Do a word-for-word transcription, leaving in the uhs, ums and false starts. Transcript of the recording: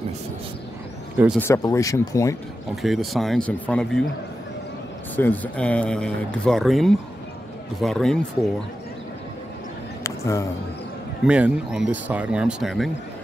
Witnesses. There's a separation point. Okay, the signs in front of you. It says uh, Gvarim, Gvarim for uh, men on this side where I'm standing.